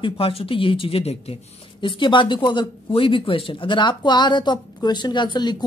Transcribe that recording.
Fast होती है, यही चीजें देखते हैं। इसके बाद देखो अगर कोई भी क्वेश्चन अगर आपको आ रहा है तो आप क्वेश्चन का आंसर लिखो।